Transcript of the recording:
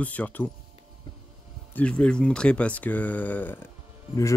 Surtout. Et je voulais vous montrer parce que le jeu.